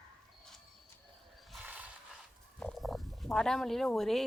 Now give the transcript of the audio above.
வாடாமல்லியில் ஒரே